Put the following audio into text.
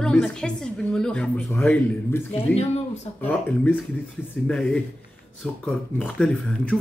ما تحسش بالملوحه يا ام سهيل المسك دي لأن هم مسكرين. المسك دي تحس انها إيه؟ سكر مختلفة. هنشوف.